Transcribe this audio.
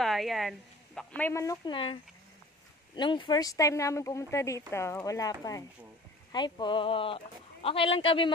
Ayan. May manok na. Nung first time namin pumunta dito, wala pa eh. Hi po. Okay lang kami.